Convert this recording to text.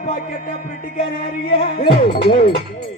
பாக்கெட்ட பிடிக்க நிறைய. ஏய்.